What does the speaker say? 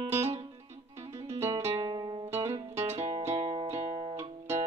(no speech)